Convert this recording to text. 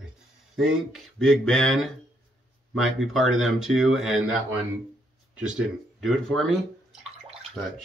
I think Big Ben might be part of them too, and that one just didn't do it for me. But